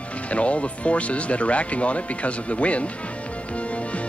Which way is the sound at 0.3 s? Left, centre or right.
Left.